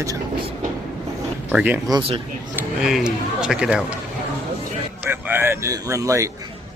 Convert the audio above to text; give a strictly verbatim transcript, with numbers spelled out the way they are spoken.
Hedgehogs. We're getting closer. Hey, check it out. Well, I didn't run late.